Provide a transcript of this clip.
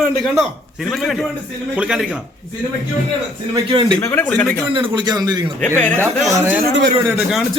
വേണ്ടി കണ്ടോ? സിനിമയ്ക്ക് വേണ്ടി. കുളിക്കാണ്ടിരിക്കണം. സിനിമയ്ക്ക് വേണ്ടിയാണ്, സിനിമയ്ക്ക് വേണ്ടി. സിനിമയ്ക്ക് വേണ്ടി. സിനിമയ്ക്ക് വേണ്ടിയാണ് കുളിക്കാണ്ടിരിക്കുന്നത്. ഏ, പേരെ. കാണിച്ചു കൂട്ട് പരിപാടി കേട്ടോ, കാണിച്ചു.